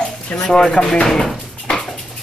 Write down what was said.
So it can be.